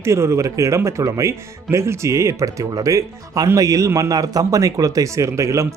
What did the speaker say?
வைத்தியர் ஒருவருக்கு இடம்பெற்றுள்ளமை நெகிழ்ச்சியை ஏற்படுத்தியுள்ளது. அண்மையில் மன்னார் தம்பனை குளத்தை சேர்ந்த இளம்